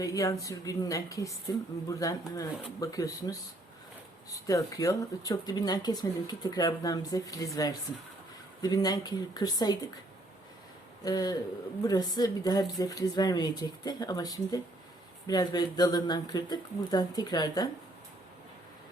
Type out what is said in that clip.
Yan sürgününden kestim. Buradan bakıyorsunuz sütü akıyor. Çok dibinden kesmedim ki tekrar buradan bize filiz versin. Dibinden kırsaydık burası bir daha bize filiz vermeyecekti. Ama şimdi biraz böyle dalından kırdık. Buradan tekrardan.